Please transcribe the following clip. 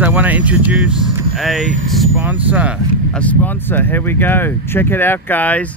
I want to introduce a sponsor. Here we go. Check it out, guys.